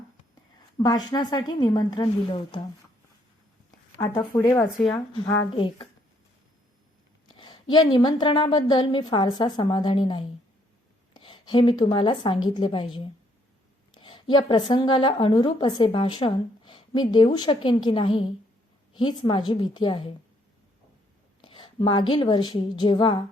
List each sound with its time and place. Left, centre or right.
0.8 s a woman's voice: centre
3.9 s a woman's voice: centre
5.5 s a woman's voice: left
7.3 s a sound: centre
7.9 s a woman's voice: centre
21.4 s a sound: centre
22.1 s a woman's voice: centre